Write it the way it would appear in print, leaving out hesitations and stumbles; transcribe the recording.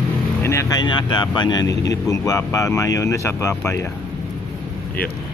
Ini kayaknya ada apanya nih? Ini bumbu apa? Mayones atau apa ya? Yuk.